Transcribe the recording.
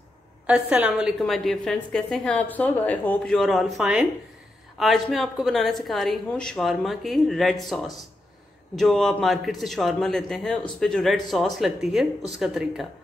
अस्सलाम वालेकुम my dear friends, कैसे हैं आप सब? I hope you are all fine. आज मैं आपको बनाना सिखा रही हूँ शवारमा की रेड सॉस। जो आप मार्केट से शवारमा लेते हैं उस पर जो रेड सॉस लगती है उसका तरीका।